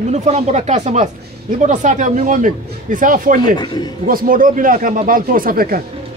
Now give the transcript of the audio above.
Minnu fanaŋ bota Casamance, i bota saatee miŋ wo miŋ, i si a fo n ye, because moo doo bi naa kaŋ, a be ali too safee kaŋ.